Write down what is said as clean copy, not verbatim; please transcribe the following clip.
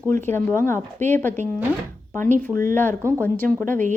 School கிளம்புவாங்க. அப்பயே பார்த்திங்கன்னா பனி ஃபுல்லாக இருக்கும், கொஞ்சம் கூட வெயில்.